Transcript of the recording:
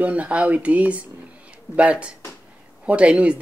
How it is, but what I know is.